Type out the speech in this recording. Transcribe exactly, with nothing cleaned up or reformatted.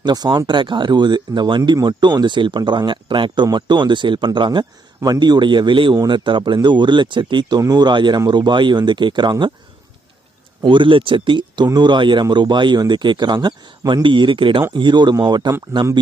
இந்த form track அறுபது இந்த வண்டி மட்டும் வந்து சேல் பண்ணுறாங்க. டிராக்டர் மட்டும் வந்து சேல் பண்ணுறாங்க. வண்டியுடைய விலை ஓனர் தரப்புலேருந்து ஒரு லட்சத்தி தொண்ணூறாயிரம் ரூபாய் வந்து கேட்குறாங்க. ஒரு லட்சத்தி தொண்ணூறாயிரம் ரூபாய் வந்து கேட்குறாங்க. வண்டி இருக்கிற இடம் ஈரோடு மாவட்டம் நம்பி.